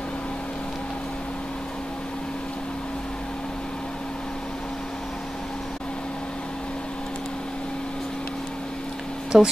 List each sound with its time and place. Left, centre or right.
9.3 s speech: centre